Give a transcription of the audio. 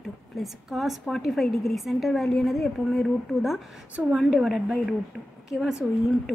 Plus cos 45 degree, center value என்னது? எப்போவுமே root two தான். So 1 divided by root 2, ஓகேவா? So into.